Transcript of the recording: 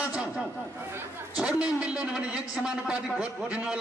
छौँ। छोड्नै मिल्दैन भने एक समानुपातिक भोट दिनुहोला।